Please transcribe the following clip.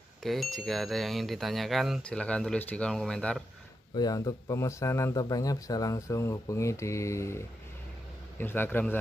Oke, jika ada yang ingin ditanyakan silahkan tulis di kolom komentar. Oh ya, untuk pemesanan topengnya bisa langsung hubungi di Instagram.